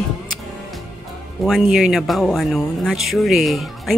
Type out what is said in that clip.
1 year na ba o ano? Not sure eh. Ay,